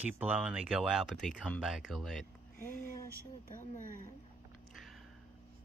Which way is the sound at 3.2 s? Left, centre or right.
Left.